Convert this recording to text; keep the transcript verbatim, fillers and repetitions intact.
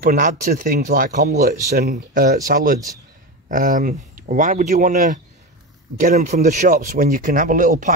And add to things like omelettes and uh, salads. Um, why would you want to get them from the shops when you can have a little pack?